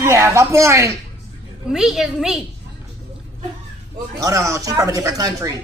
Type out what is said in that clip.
She has a point. Meat is meat. Hold on, she's from a different country.